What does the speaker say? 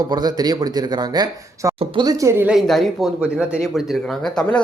போகிறத தெரியப்படுத்தியிருக்கிறாங்க. ஸோ புதுச்சேரியில் இந்த அறிவிப்பு வந்து பார்த்தீங்கன்னா தெரியப்படுத்தியிருக்கிறாங்க. தமிழக.